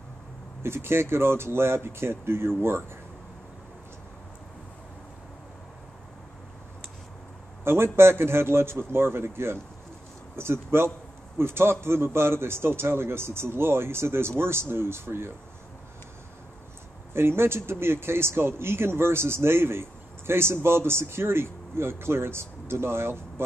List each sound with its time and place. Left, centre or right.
0.6 s speech: right
7.6 s speech: right
17.1 s speech: right